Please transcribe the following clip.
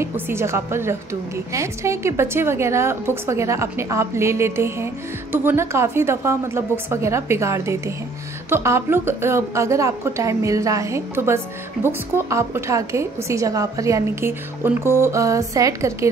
उसी जगह पर रख दूँगी। नेक्स्ट है कि बच्चे वगैरह बुक्स वगैरह अपने आप ले लेते हैं तो वो ना काफ़ी दफ़ा मतलब बुक्स वगैरह बिगाड़ देते हैं। तो आप लोग अगर आपको टाइम मिल रहा है तो बस बुक्स को आप उठा के उसी जगह पर यानी कि उनको सेट करके।